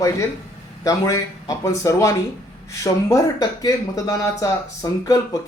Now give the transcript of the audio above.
पाहिजे. त्यामुळे आपण सर्वांनी 100% मतदानाचा संकल्प.